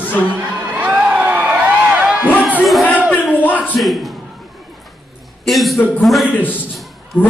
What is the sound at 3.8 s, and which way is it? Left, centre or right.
Speech, centre.